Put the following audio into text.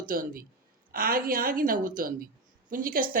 నవ్వుతోంది. ఆగి ఆగి నవ్వుతోంది. పుంజికస్థ.